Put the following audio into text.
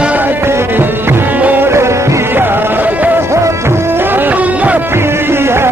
मोरे पिया, धूप मची है।